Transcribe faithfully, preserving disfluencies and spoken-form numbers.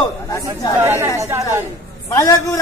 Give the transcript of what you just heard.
మహిళలకు.